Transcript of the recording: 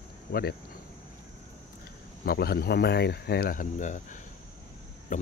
Quá đẹp. Một là hình hoa mai nè, hai là hình đồng.